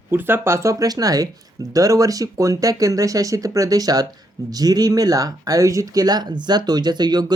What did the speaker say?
पुढचा पाचवा प्रश्न आहे, दरवर्षी कोणत्या केंद्रशासित प्रदेशात झिरी मेला आयोजित केला जातो? ज्याचं योग्य